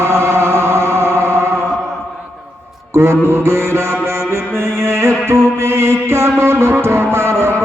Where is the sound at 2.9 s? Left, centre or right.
Right.